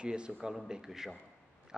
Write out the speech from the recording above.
Yexus koj lub npe kws zoo.